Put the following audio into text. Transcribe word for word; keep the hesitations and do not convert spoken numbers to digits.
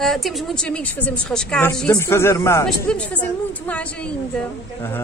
Uh, temos muitos amigos, fazemos churrascados. Mas podemos fazer mais. Mas podemos fazer muito mais ainda. Uhum.